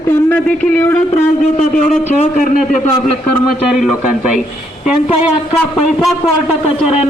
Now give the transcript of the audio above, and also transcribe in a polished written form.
त्यांना देखील एवढा त्रास देतात, एवढा छळ करण्यात येतो आपल्या कर्मचारी लोकांचाही, त्यांचाही अख्खा पैसा कोर्ट कचेऱ्यांना.